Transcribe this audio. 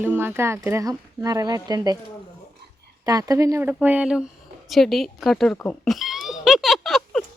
ഉമ്മാക്ക് ആഗ്രഹം നിറവേറ്റണ്ടേ. താത്ത പിന്നെ എവിടെ പോയാലും ചെടി കട്ടെടുക്കും.